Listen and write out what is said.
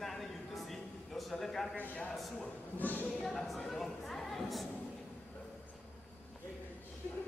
Ander youth is hier. Nou is hulle kerk, ja, so. Dat is nou.